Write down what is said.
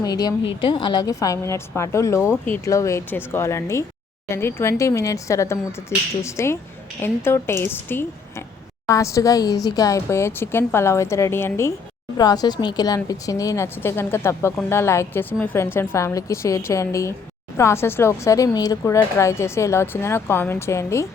Medium heat, అలాగే 5 minutes పాటు లో హీట్లో వేడి చేసుకోవాలండి. 20 మినిట్స్ తర్వాత మూత తీసి చూస్తే ఎంతో టేస్టీ, ఫాస్ట్గా, ఈజీగా అయిపోయే చికెన్ పలావ్ అయితే రెడీ అండి. ప్రాసెస్ మీకు ఎలా అనిపించింది? నచ్చితే కనుక తప్పకుండా లైక్ చేసి మీ ఫ్రెండ్స్ అండ్ ఫ్యామిలీకి షేర్ చేయండి. ప్రాసెస్లో ఒకసారి మీరు కూడా ట్రై చేసి ఎలా వచ్చిందో నాకు కామెంట్ చేయండి.